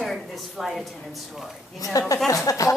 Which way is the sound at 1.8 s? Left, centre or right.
Left.